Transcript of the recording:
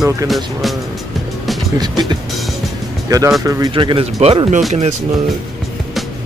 Milk in this mug. Your daughter finna be drinking this buttermilk in this mug.